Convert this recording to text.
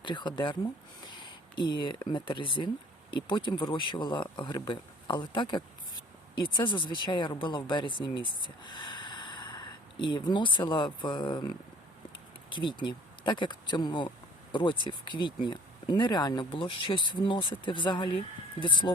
Триходерму і метаризин, і потім вирощувала гриби. Але так як і це зазвичай я робила в березні місяці. І вносила в квітні. Так як в цьому році в квітні нереально було щось вносити взагалі від слова.